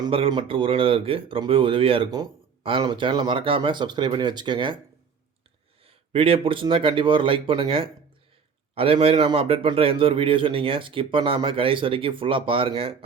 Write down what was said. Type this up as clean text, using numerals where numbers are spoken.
நண்பர்கள் மற்றும் உறவினர்களுக்கு ரொம்பவே உதவியாக இருக்கும். அதனால் நம்ம சேனலை மறக்காமல் சப்ஸ்கிரைப் பண்ணி வச்சுக்கோங்க. வீடியோ பிடிச்சிருந்தா கண்டிப்பாக ஒரு லைக் பண்ணுங்கள். அதே மாதிரி நம்ம அப்டேட் பண்ணுற எந்த ஒரு வீடியோஸும் நீங்கள் ஸ்கிப் பண்ணாமல் கடைசி வரைக்கும் ஃபுல்லாக பாருங்கள்.